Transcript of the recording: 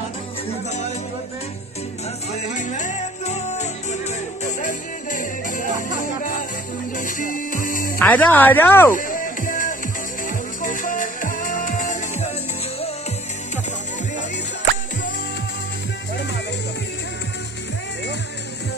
आ जाओ आ जाओ।